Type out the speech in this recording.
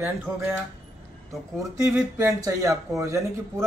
Pant हो गया। तो कुर्ती विद पैंट चाहिए आपको, यानी कि पूरा।